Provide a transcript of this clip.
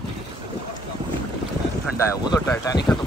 ठंडा है वो तो टाइटैनिक का तो।